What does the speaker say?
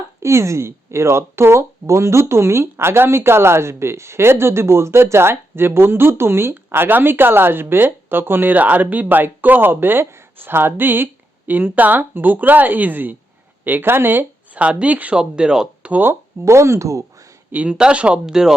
Easy. এর অর্থ বন্ধু তুমি আগামীকাল আসবে। সে যদি বলতে চায় যে বন্ধু তুমি আগামীকাল আসবে, তখন এর আরবি বাক্য হবে সাদিক ইনতা বুকরা ইজি। এখানে সাদিক শব্দের অর্থ বন্ধু, ইনতা শব্দের।